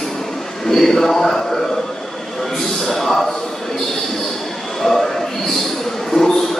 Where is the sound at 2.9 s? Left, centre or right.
Centre.